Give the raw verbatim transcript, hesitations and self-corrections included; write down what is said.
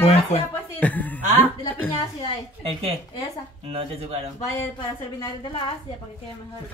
Ácida, pues sí. ¿Ah? De la piña ácida es. ¿El qué? Esa. No te sucaron. Vaya para hacer vinagre de la ácida para que quede mejor.